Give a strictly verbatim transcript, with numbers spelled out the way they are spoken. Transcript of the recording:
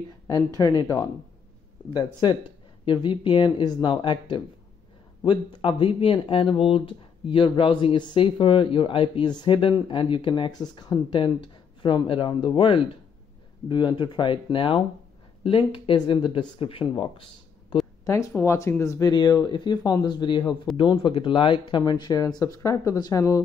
and turn it on. That's it. Your V P N is now active. With a V P N enabled, your browsing is safer, your I P is hidden, and you can access content from around the world. Do you want to try it now? Link is in the description box. Thanks for watching this video. If you found this video helpful, don't forget to like, comment, share, and subscribe to the channel.